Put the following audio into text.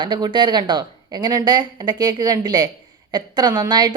എന്റെ കൂട്ടുകാർ കണ്ടോ എങ്ങനെയുണ്ട് എന്റെ കേക്ക് കണ്ടില്ലേ? എത്ര നന്നായിട്ട്.